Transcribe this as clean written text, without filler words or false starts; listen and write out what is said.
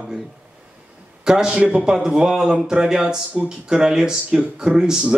Кашля по подвалам, травя от скуки королевских крыс.